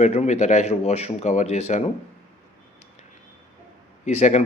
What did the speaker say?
Bedroom with attached washroom cover చేశాను. ఈ second.